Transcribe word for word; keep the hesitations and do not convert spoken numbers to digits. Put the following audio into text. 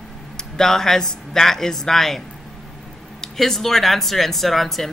thou hast, that is thine. His Lord answered and said unto him,